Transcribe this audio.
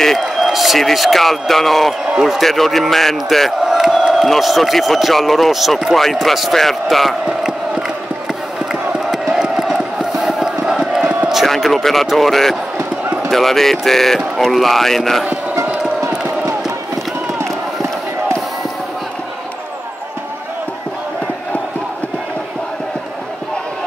Si riscaldano ulteriormente il nostro tifo giallo-rosso qua in trasferta. C'è anche l'operatore della rete online.